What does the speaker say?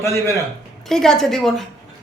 দিবে না। ঠিক আছে, দিব না।